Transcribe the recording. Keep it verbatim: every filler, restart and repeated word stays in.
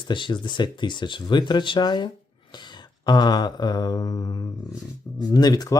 шістдесят тисяч витрачає, а е, не відкладає.